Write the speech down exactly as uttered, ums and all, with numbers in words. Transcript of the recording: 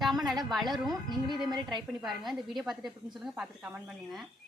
நல்லா வளரும். நீங்களும் இதே மாதிரி ட்ரை பண்ணி பாருங்க. இந்த வீடியோ பார்த்துட்டு எப்படின்னு சொல்லுங்க, பார்த்துட்டு கமெண்ட் பண்ணுங்க.